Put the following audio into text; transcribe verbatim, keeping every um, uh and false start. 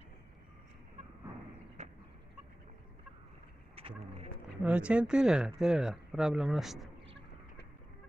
چین تیرے تیرے پرابلم نست.